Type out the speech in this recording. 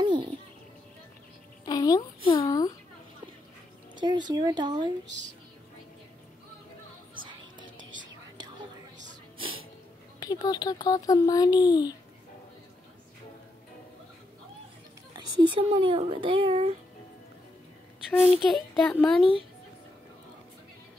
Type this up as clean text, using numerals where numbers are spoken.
Money. I don't know. There's $0. Is that you think there's $0? People took all the money. I see some money over there. Trying to get that money.